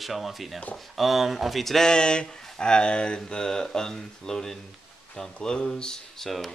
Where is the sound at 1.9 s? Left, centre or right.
Left.